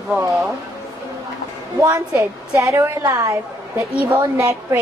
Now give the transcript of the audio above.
Wanted, dead or alive, the evil neck.